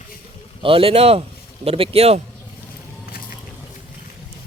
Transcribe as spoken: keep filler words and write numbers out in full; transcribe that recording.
Oh, Leno, barbecue.